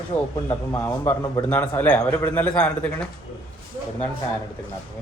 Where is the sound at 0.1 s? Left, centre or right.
Centre.